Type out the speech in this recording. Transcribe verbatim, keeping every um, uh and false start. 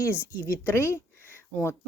І вітри. От.